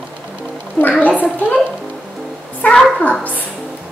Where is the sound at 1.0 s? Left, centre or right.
Left.